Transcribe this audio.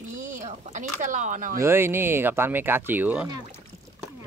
นี่อันนี้จะหล่อหน่อย เฮ้ย นี่กัปตันอเมริกาจิ๋ว